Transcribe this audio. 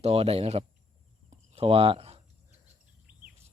ต่อได้นะครับ เพราะว่า